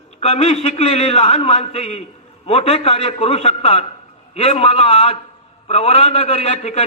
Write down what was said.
कमी शिकलेली लहान माणसेही मोठे कार्य करू शकतात, हे मला आज प्रवरानगर या ठिकाणी.